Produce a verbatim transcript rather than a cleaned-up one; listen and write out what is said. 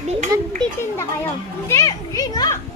Nagtitinda kayo? Hindi, hindi nga.